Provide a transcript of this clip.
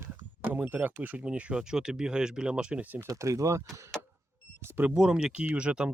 В коментарях пишуть мені, що чого ти бігаєш біля машини 73,2 з прибором, який вже там.